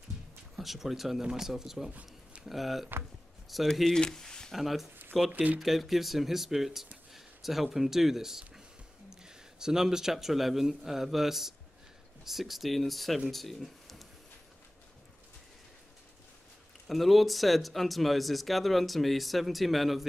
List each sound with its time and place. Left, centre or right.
0.6 s speech: centre
1.9 s a sound: right
2.4 s speech: centre
3.8 s speech: centre
4.5 s speech: centre
5.3 s speech: right
5.6 s speech: centre
16.8 s speech: centre